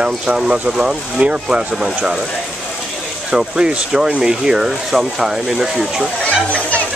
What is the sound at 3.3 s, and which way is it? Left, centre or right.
Speech, centre.